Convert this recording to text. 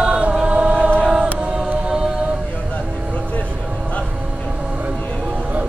I onda ti proceše, znaš?